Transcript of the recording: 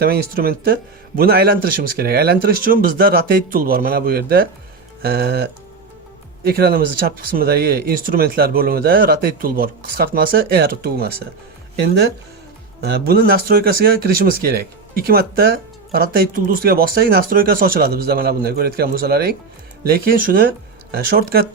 Instrumentni buni aylantirishimiz kerak. Aylantirish uchun bizda rotate tool bor. Mana bu yerda ekranimizni chap qismidagi instrumentlar bo'limida rotate tool bor. Qisqartmasi R tugmasi. Endi buni настройка siga kirishimiz kerak. Ikki marta rotate tool ustiga bossak, настройка si ochiladi bizda, mana bunday ko'rayotgan bo'lsalaring. Lekin shuni shortcut.